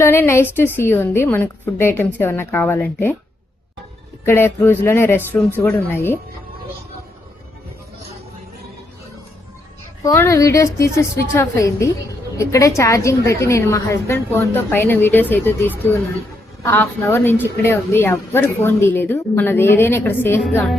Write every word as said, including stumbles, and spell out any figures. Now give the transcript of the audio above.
లోనే nice to see ఉంది మనకు ఫుడ్ ఐటమ్స్ ఏమన్నా కావాలంటే. ఇక్కడ క్రూజ్ లోనే రెస్ట్ రూమ్స్ కూడా ఉన్నాయి. ఫోన్ వీడియోస్ తీసి స్విచ్ ఆఫ్ అయింది. ఇక్కడే ఛార్జింగ్ పెట్టి నేను మా హస్బెండ్ ఫోన్ తో పైన వీడియోస్ అయితే తీస్తూ ఉన్నాను. Half an hour నుంచి ఇక్కడే ఉంది, ఎవ్వరు ఫోన్ తీయలేదు. మనది ఏదైనా ఇక్కడ సేఫ్ గా ఉంటుంది.